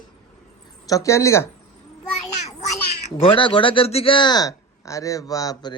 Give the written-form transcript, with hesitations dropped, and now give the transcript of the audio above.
चक्की आणली का? घोडा घोडा करती का? अरे बापरे.